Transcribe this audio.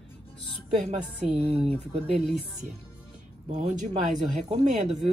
Super macinho, ficou delícia. Bom demais, eu recomendo, viu?